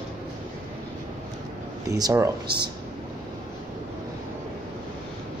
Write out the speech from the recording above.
These are ours.